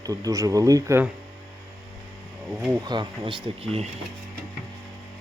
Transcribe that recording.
Тут дуже велика вуха, ось такі.